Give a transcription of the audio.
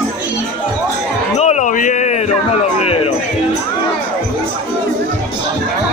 No lo vieron, no lo vieron.